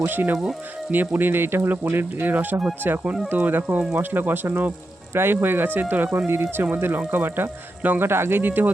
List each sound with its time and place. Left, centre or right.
0.0 s speech: right